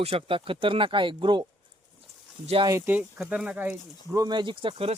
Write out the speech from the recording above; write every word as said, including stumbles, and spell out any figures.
शकता, खतरनाक आहे. ग्रो जे आहे ते खतरनाक आहे. ग्रो मॅजिकचा खरंच.